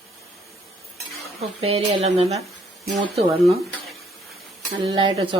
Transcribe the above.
ഉപ്പേരിയെല്ലാം നല്ല മൂത്ത് വന്നു, നല്ലതായിട്ട്.